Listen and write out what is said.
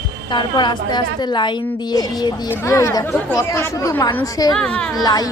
তারপর আস্তে আস্তে লাইন দিয়ে দিয়ে দিয়ে দিয়ে ওই দেখো কত শুধু মানুষের লাইন।